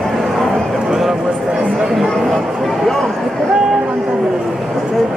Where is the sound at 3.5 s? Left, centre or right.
Right.